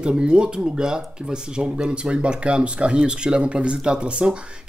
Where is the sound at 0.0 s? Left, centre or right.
Centre.